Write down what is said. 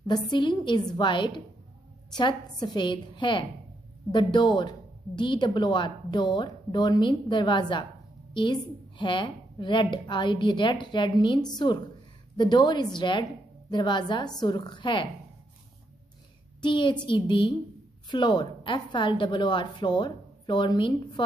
The ceiling is white, छत सफ़ेद है। The door, DOOR, door, door mean दरवाज़ा, is है, red, RED red, red mean सुर्ख। The door is red, दरवाज़ा सुर्ख है। THE the, floor, FLOOR floor, floor mean.